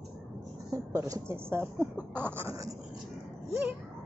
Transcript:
Perutnya sama.